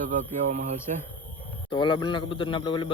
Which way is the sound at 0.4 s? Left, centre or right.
Right.